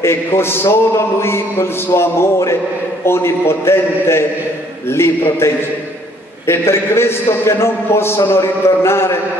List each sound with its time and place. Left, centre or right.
0.0 s a man's voice: left